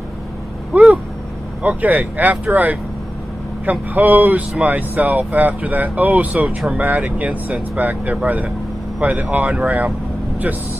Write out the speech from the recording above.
Woo! Okay, after I've composed myself after that oh so traumatic instance back there by the on-ramp, just